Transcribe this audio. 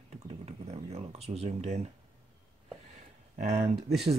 There we go, look, because we're zoomed in. And this is